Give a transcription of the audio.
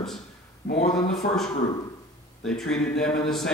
More than the first group. They treated them in the same